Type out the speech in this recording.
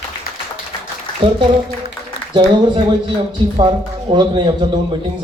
खरं तर जळगावकर साहेबांची आमची फार ओळख नाही, आमच्या दोन मिटिंग.